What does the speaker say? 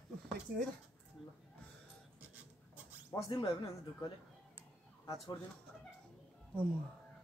एकछिन है त। ल बसिदिनु भयो भने हुन्छ, ढुक्कले हात छोडिदिनु। आमा।